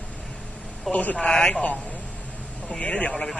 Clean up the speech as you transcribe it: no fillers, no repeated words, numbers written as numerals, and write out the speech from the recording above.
ตัวสุดท้ายของ ตรงนี้แล้วเดี๋ยวเราไป